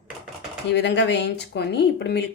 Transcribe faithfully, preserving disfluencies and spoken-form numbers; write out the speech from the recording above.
ఈ విధంగా వేయించుకొని ఇప్పుడు మిల్క్.